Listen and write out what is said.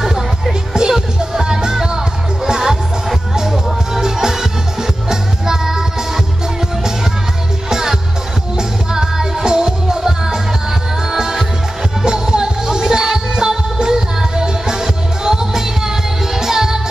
ที่กับบ้านนอกหลายสายว่า ลายจะวุ่นวายมากกว่าฝูงควายฝูงวัวบ้านนา ผู้คนเดินชมคุณไหลไม่รู้ไปไหนเดิน